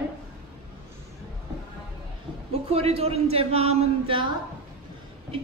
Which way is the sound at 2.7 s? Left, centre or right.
Right.